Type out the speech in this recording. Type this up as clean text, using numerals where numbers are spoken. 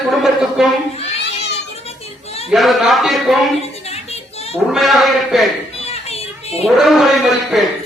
குடும்பத்துக்கும் எனது நாட்டிற்கும் உண்மையாக இருப்பேன். உறவுகளை மதிப்பேன்.